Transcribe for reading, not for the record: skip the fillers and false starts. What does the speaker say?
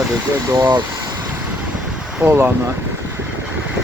Sadece doğal olanı.